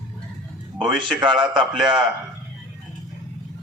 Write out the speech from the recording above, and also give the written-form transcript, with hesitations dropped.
भविष्यकाळात आपल्या.